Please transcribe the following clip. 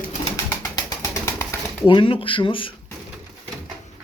Oyunlu kuşumuz.